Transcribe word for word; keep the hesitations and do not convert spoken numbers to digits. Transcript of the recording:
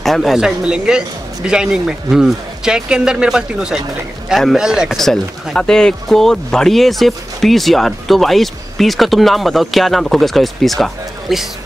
M L size मिलेंगे designing में। हम्म check के अंदर मेरे पास तीनों साइज मिलेंगे, M L X L. आते हैं एक और बढ़िया से पीस यार। तो भाई इस पीस का तुम नाम बताओ, क्या नाम रखोगे इसका, इस पीस का? इस।